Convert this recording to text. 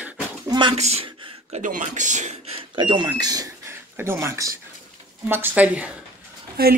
O Max. Cadê o Max? Cadê o Max? Cadê o Max? O Max tá ali. Ali.